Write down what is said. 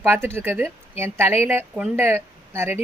பார்த்துட்டு இருக்கிறது என் தலையில் கொண்ட நான் ரெடி.